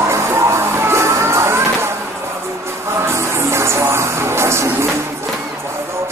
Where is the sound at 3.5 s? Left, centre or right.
Right.